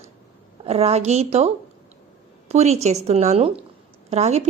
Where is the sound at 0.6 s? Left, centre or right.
Right.